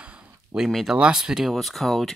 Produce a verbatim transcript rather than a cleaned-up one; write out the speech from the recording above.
We made the last video was called